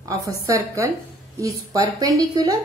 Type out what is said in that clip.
of a circle is perpendicular.